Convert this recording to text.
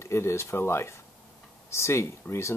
It is for life. C. Reason.